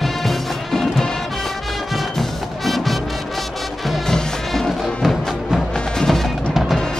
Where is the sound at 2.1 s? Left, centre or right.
Centre.